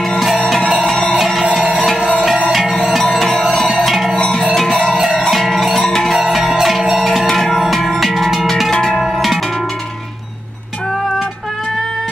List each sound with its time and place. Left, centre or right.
0.7 s music: centre
1.1 s music: centre
1.6 s music: right
2.1 s music: centre
3.7 s music: centre
4.7 s music: right
5.3 s music: centre